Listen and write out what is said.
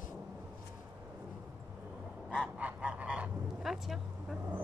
Ah tiens.